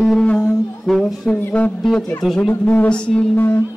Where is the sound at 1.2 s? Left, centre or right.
Left.